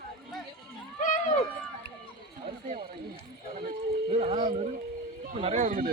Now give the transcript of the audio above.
நிறைய.